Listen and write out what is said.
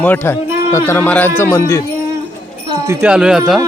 मठ आहे, दत्ताराम महाराजांचं मंदिर, तिथे आलोय आता.